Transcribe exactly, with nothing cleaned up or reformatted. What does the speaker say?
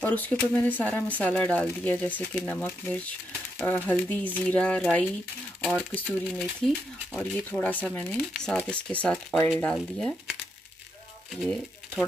और उसके ऊपर मैंने सारा मसाला डाल दिया, जैसे कि नमक, मिर्च, हल्दी, ज़ीरा, राई और कसूरी मेथी। और ये थोड़ा सा मैंने साथ इसके साथ ऑयल डाल दिया है, ये थोड़ा।